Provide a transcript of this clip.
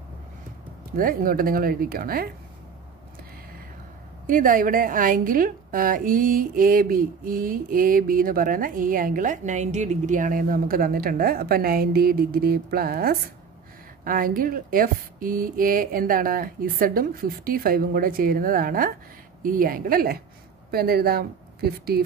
ഇത് ഇങ്ങോട്ട് നിങ്ങൾ എഴുതിക്കോണേ. ഇനി ഇതാ ഇവിടെ ആംഗിൾ EAB എന്ന് പറയുന്ന ഈ ആംഗിൾ 90 ഡിഗ്രി ആണ് എന്ന് നമുക്ക് തന്നിട്ടുണ്ട്. അപ്പം 90 degree plus angle FEA എന്താണ്? ഇസഡും 55ഉം കൂടെ ചേരുന്നതാണ് ഈ ആംഗിൾ അല്ലേ? അപ്പോൾ എന്തെഴുതാം? 55.